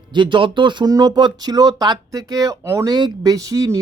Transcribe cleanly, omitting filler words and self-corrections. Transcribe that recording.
যে যত শূন্যপদ ছিল তার থেকে অনেক বেশি।